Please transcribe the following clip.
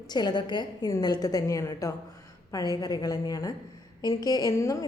ചിലതൊക്കെ ഇന്നലത്തെ തന്നെയാണ് കേട്ടോ, പഴയ കറികൾ തന്നെയാണ്. എനിക്ക് എന്നും.